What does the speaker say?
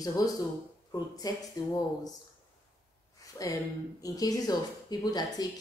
Supposed to protect the walls. In cases of people that take